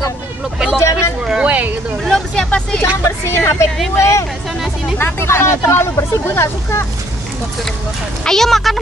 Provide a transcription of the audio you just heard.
Lu jangan gue gitu. Belum siapa sih? Jangan bersihin HP gue. Nanti kalau terlalu bersih gue nggak suka. Ayo makan.